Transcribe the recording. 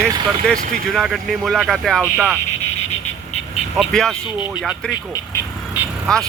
દેશ પરદેશથી જુનાગઢની મુલાકાતે આવતા અભ્યાસુઓ, યાત્રિકો આ.